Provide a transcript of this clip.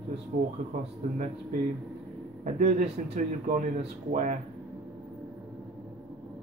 Just walk across the next beam and do this until you've gone in a square.